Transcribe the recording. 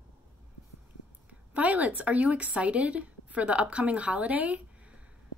Violets, are you excited for the upcoming holiday?